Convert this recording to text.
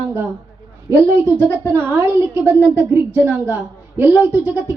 ಎಲ್ಲೋಯ್ತು ಜಗತ್ತನ್ನ ಆಳಲಿಕ್ಕೆ ಬಂದಂತ ಗ್ರೀಕ್ ಜನಾಂಗ? ಎಲ್ಲೋಯ್ತು ಜಗತ್ತಿಗೆ?